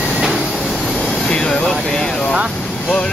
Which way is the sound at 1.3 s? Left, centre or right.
Centre.